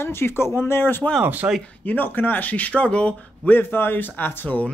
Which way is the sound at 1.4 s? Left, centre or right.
Right.